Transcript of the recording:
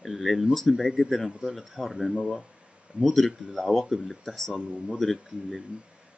المسلم بعيد جدا عن موضوع الانتحار، لأن هو مدرك للعواقب اللي بتحصل ومدرك.